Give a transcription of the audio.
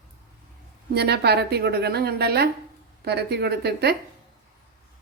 ഇങ്ങനെ പരത്തി കൊടുക്കണം. കണ്ടല്ലേ? പരത്തി കൊടുത്തിട്ട്.